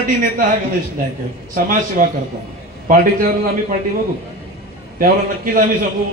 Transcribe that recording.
नेता हा गणेश नाईक आहे, समाजसेवा करताना. पार्टीच्या आम्ही पार्टी बघू, त्यावर नक्कीच आम्ही सांगू.